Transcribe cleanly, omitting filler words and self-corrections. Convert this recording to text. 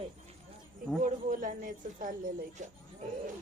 ती गोड बोलण्याचं चाललेलं आहे का?